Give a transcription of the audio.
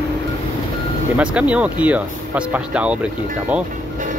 Tem mais caminhão aqui, ó. Faz parte da obra aqui, tá bom?